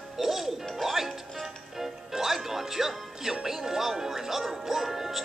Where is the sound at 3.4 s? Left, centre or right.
Centre.